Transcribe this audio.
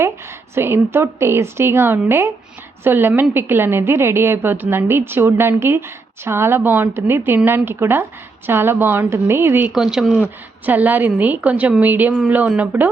So ఎంతో టేస్టీగా ఉండే so lemon pickle అనేది రెడీ అయిపోతుందండి. చూడడానికి చాలా బాగుంటుంది, తినడానికి కూడా చాలా బాగుంటుంది. ఇది కొంచెం చల్లారింది, కొంచెం మీడియంలో ఉన్నప్పుడు.